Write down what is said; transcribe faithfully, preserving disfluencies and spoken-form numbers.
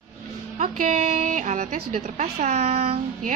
Oke, alatnya sudah terpasang ya.